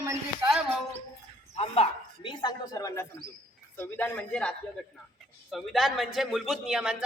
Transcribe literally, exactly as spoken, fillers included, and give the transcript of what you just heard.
म्हणजे काय भाऊ? थांबा, मी सांगतो सर्वांना समजून. संविधान म्हणजे राष्ट्रीय घटना. संविधान म्हणजे मूलभूत नियमांचा.